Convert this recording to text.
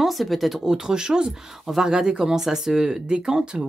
C'est peut-être autre chose. On va regarder comment ça se décante.